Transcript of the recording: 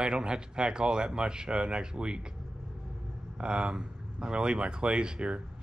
I don't have to pack all that much next week. I'm going to leave my clays here.